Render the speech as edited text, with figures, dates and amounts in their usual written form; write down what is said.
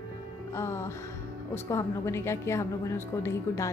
उसको हम लोगों ने क्या किया, हम लोगों ने उसको दही को डाल।